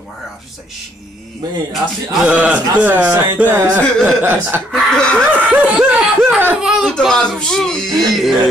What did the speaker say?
Her house, she say shit. Man, I said the same thing. You thought I was shit.